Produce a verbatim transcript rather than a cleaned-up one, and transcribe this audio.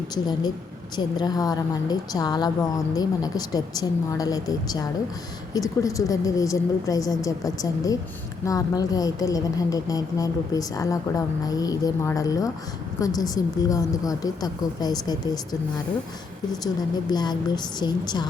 చూడండి, చంద్రహారం అండి, చాలా బాగుంది. మనకి step chain model అయితే ఇచ్చాడు. ఇది కూడా చూడండి, రీజనబుల్ ప్రైస్ అని చెప్పొచ్చండి. నార్మల్గా అయితే eleven hundred ninety nine rupees అలా కూడా ఉన్నాయి ఇదే మోడల్లో. కొంచెం సింపుల్గా ఉంది కాబట్టి తక్కువ ప్రైస్కి అయితే ఇస్తున్నారు. ఇది చూడండి, black beads chain చాలా.